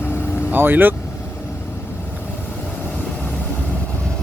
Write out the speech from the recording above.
เอาอีกลึก